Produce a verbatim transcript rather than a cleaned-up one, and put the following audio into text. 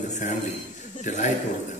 The family, till I told them.